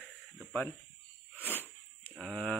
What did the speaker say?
Depan.